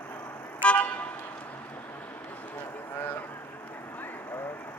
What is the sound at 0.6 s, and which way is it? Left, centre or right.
Vehicle, left.